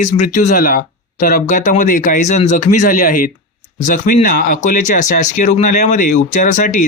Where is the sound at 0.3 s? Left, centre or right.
Left.